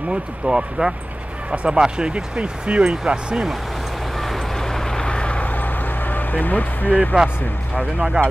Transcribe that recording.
Muito top, tá? Passa baixinho aqui que tem fio aí pra cima. Tem muito fio aí pra cima. Tá vendo uma galera?